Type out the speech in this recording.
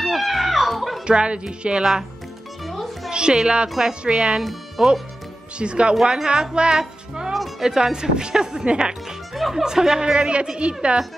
Strategy, Shayla. Shayla Equestrian. Oh, she's got one half left. It's on Sophia's neck. So now you're going to get to eat the.